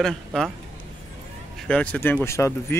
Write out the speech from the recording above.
Tá? Espero que você tenha gostado do vídeo.